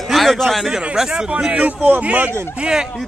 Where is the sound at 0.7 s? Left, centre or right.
Centre.